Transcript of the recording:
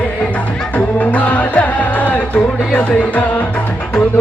Poomala ചൂടിയ Saina.